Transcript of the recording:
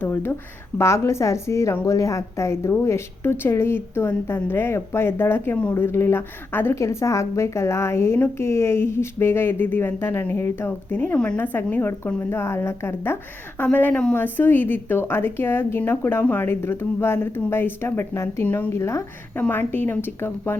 ತೊಳೆದು ಬಾಗಿಲು ಸಾರಿಸಿ ರಂಗೋಲಿ ಹಾಕ್ತಾಯಿದ್ರು. ಎಷ್ಟು ಚಳಿ ಇತ್ತು ಅಂತಂದರೆ ಯಪ್ಪ, ಎದ್ದೇಳೋಕ್ಕೆ ಮೂಡಿರಲಿಲ್ಲ. ಆದರೂ ಕೆಲಸ ಆಗಬೇಕಲ್ಲ, ಏನಕ್ಕೆ ಇಷ್ಟು ಬೇಗ ಎದ್ದಿದ್ದೀವಿ ಅಂತ ನಾನು ಹೇಳ್ತಾ ಹೋಗ್ತೀನಿ. ನಮ್ಮ ಅಣ್ಣ ಸಗಣಿ ಹೊಡ್ಕೊಂಡು ಬಂದು ಹಾಲನ್ನ ಕರೆದ. ಆಮೇಲೆ ನಮ್ಮ ಹಸು ಇದಿತ್ತು, ಅದಕ್ಕೆ ಗಿಣ್ಣ ಕೂಡ ಮಾಡಿದರು. ತುಂಬ ಅಂದರೆ ತುಂಬ ಇಷ್ಟ, ಬಟ್ ನಾನು ತಿನ್ನೋಂಗಿಲ್ಲ. ನಮ್ಮ ಆಂಟಿ, ನಮ್ಮ ಚಿಕ್ಕಪ್ಪ.